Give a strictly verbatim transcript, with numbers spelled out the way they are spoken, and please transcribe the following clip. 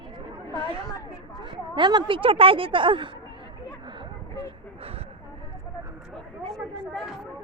Tayo mag-picture. Eh, magpicture tayo dito. Oh.